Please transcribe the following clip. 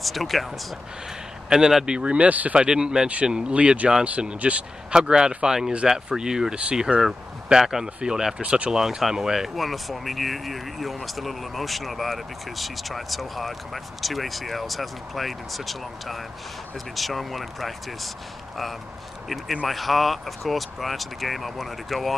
Still counts. And then I'd be remiss if I didn't mention Leah Johnson, and just how gratifying is that for you to see her back on the field after such a long time away? Wonderful. I mean, you're almost a little emotional about it because she's tried so hard, come back from 2 ACLs, hasn't played in such a long time, has been shown well in practice. In my heart, of course, prior to the game, I want her to go on.